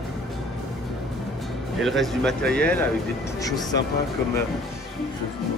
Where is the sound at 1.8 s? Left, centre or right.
Centre.